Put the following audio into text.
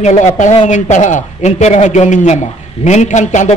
ᱚᱞᱚᱜᱼᱟ, ᱯᱟᱲᱦᱟᱣ ᱦᱚᱸ ᱵᱟᱹᱧ ᱯᱟᱲᱦᱟᱜᱼᱟ, ᱮᱱᱛᱮ ᱨᱮᱦᱚᱸ ᱡᱚᱢᱤᱧ ᱧᱟᱢᱟ᱾ ᱢᱮᱱᱠᱷᱟᱱ ᱪᱟᱸᱫᱚ